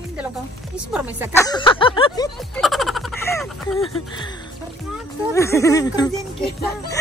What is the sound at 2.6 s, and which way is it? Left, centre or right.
Speech, centre.